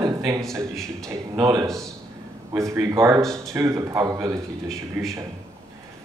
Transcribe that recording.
Things that you should take notice with regards to the probability distribution.